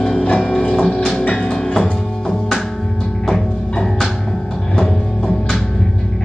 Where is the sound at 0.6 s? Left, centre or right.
Left.